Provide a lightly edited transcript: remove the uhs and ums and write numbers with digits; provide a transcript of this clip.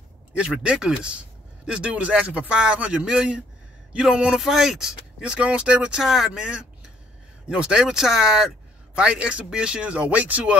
It's ridiculous. This dude is asking for $500 million. You don't want to fight. Just gonna stay retired, man. You know, stay retired, fight exhibitions, or wait to